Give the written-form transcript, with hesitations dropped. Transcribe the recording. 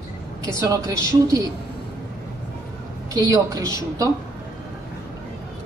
Che sono cresciuti, che io ho cresciuto.